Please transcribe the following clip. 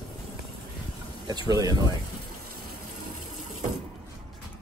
It's really annoying.